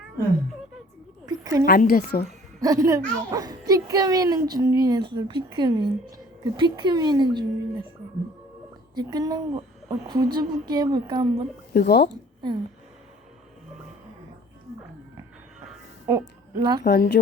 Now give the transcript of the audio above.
피크닉? 안 됐어. 안 됐어. 피크민은 준비됐어. 피크민. 그 피크민은 준비됐어. 이제 끝난 거. 구즈붓기 해볼까 한번? 이거? 응. 락. 안.